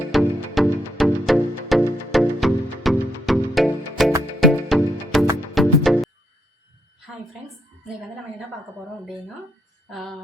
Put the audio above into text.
hi friends, இன்றைக்கி வந்து நம்ம என்ன பார்க்க போகிறோம் அப்படின்னா,